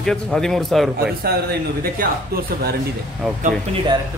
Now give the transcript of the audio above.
13,000 ರೂಪಾಯಿ. 10,200. ಇದಕ್ಕೆ 10 ವರ್ಷ ವ್ಯಾರಂಟಿ ಇದೆ. Company direct.